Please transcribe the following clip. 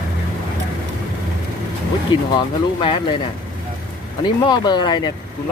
โอ้ยกลิ่นหอมทะลุแมสเลยเนี่ย อันนี้หม้อเบอร์อะไรเนี่ยคุณ